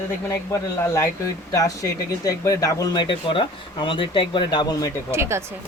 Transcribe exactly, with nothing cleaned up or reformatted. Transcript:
দেখবেন একবারে লাইট ওয়েটটা আসছে, এটা কিন্তু একবারে ডাবল ম্যাটে করা, আমাদেরটা একবারে ডাবল ম্যাটে করা। ঠিক আছে।